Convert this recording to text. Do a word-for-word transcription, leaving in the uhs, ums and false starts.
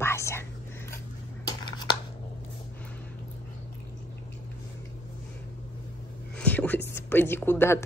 Бася. Господи, куда ты?